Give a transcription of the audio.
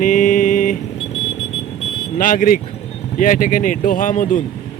आणि नागरिक या ठिकाणी डोहामधून.